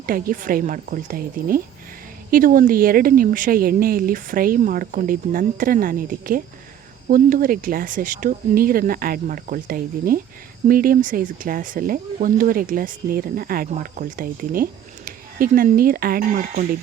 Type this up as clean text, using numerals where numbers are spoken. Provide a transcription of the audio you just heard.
ನೀಟಾಗಿ ಫ್ರೈ ಮಾಡ್ಕೊಳ್ತಾ ಇದ್ದೀನಿ. ಇದು ಒಂದು 2 ನಿಮಿಷ ಎಣ್ಣೆಯಲ್ಲಿ ಫ್ರೈ ಮಾಡ್ಕೊಂಡಿದ್ದ ನಂತರ ನಾನು ಇದಕ್ಕೆ 1.5 ಗ್ಲಾಸಷ್ಟು ನೀರನ್ನು ಆ್ಯಡ್ ಮಾಡ್ಕೊಳ್ತಾ ಇದ್ದೀನಿ. ಮೀಡಿಯಮ್ ಸೈಜ್ ಗ್ಲಾಸಲ್ಲೇ 1.5 ಗ್ಲಾಸ್ ನೀರನ್ನು ಆ್ಯಡ್ ಮಾಡ್ಕೊಳ್ತಾ ಇದ್ದೀನಿ. ಈಗ ನಾನು ನೀರು ಆ್ಯಡ್ ಮಾಡ್ಕೊಂಡಿದ್ದ.